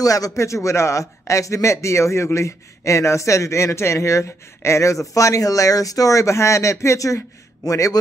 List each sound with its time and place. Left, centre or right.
0.0 s speech: left